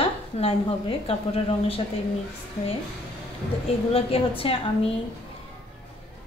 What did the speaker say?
Line হবে কাপড়ের রঙের সাথে মিক্স হয়ে। তো এগুলোকে হচ্ছে আমি।